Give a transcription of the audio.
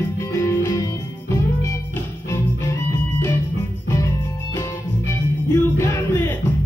You got me.